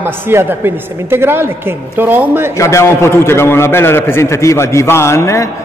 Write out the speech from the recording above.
Sia da quindi semi-integrale che motorhome. Abbiamo un po' tutto, abbiamo una bella rappresentativa di van.